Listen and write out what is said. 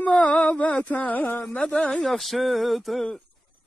وطن نه ده یاخشیدیر.